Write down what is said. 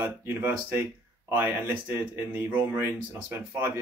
University, I enlisted in the Royal Marines and I spent 5 years.